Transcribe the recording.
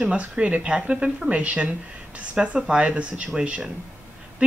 Must create a packet of information to specify the situation. The